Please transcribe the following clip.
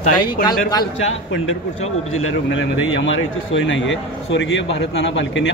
ताई, पंढरपूरच्या उपजिल्हा रुग्णालयामध्ये MRIची सोय नाही आहे. स्वर्गीय भारतनाना भालकेंनी.